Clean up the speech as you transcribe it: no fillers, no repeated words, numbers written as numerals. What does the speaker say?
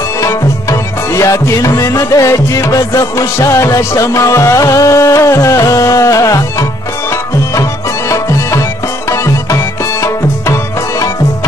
یقین مې نه دی چې به زه خوشحاله شمه.